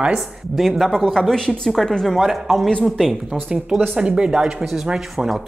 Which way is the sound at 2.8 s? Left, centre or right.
Centre.